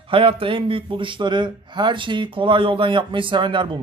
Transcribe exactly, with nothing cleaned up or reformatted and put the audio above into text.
Hayatta en büyük buluşları her şeyi kolay yoldan yapmayı sevenler bulmuş.